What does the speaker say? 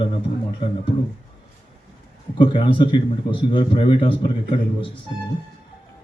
మాట్లాడినప్పుడు ఒక్క cancer treatment కోసం ఇదివరకు ప్రైవేట్ హాస్పిటల్కి ఎక్కడ వెళ్ళవలసి వస్తుంది.